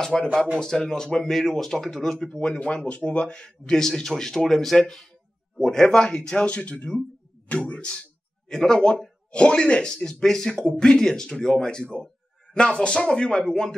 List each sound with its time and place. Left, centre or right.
0.0 s speech: centre